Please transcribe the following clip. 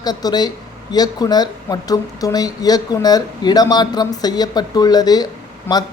துறை இயக்குனர் மற்றும் துணை இயக்குனர் இடமாற்றம் செய்யப்பட்டுள்ளது.